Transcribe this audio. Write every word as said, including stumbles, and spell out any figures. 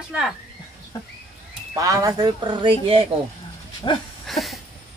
Lah. Panas tapi perih ya kok.